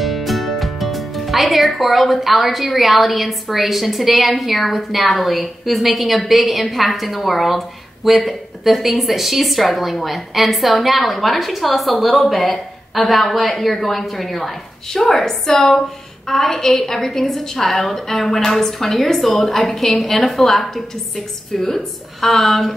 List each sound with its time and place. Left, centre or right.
0.0 s a woman's voice: centre